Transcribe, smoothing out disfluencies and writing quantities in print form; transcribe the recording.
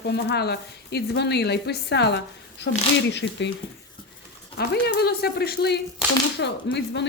Допомагала і дзвонила, і писала, щоб вирішити. А виявилося, прийшли, тому що ми дзвонили.